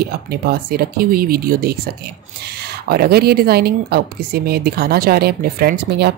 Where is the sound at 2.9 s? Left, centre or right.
Right.